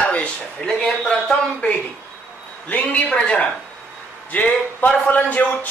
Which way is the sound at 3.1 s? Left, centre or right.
Left.